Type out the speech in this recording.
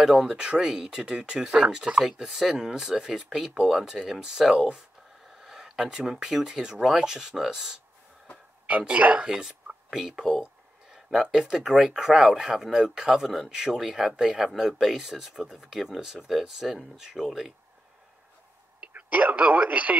On the tree to do two things: to take the sins of his people unto himself, and to impute his righteousness unto his people. Now, if the great crowd have no covenant, surely they have no basis for the forgiveness of their sins, surely. Yeah, but you see,